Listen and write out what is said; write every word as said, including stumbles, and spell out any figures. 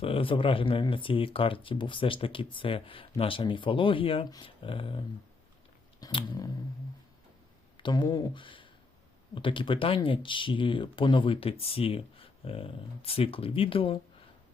Зображений на цій карті, бо все ж таки це наша міфологія. Тому такі питання, чи поновити ці цикли відео.